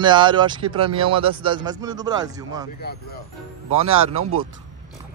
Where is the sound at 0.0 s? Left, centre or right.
Centre.